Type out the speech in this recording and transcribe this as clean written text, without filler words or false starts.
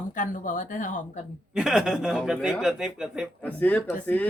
มกันหนูบอกว่าแต่ถ้าหอมกัน กระซิบกระซิบกระซิบ กระซิบกระซิบ